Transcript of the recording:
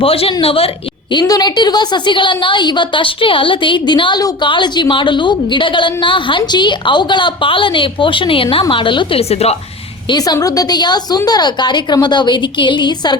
ಭೋಜನ್ನವರ್ ಇಂದು ನೆಟ್ಟಿರುವ ಸಸಿಗಳನ್ನ ಇವತ್ತಷ್ಟೇ ಅಲ್ಲದೆ ದಿನಾಲೂ ಕಾಳಜಿ ಮಾಡಲು, ಗಿಡಗಳನ್ನ ಹಂಚಿ ಅವುಗಳ ಪಾಲನೆ ಪೋಷಣೆಯನ್ನ ಮಾಡಲು ತಿಳಿಸಿದ್ರು. ಈ ಸಮೃದ್ಧತೆಯ ಸುಂದರ ಕಾರ್ಯಕ್ರಮದ ವೇದಿಕೆಯಲ್ಲಿ.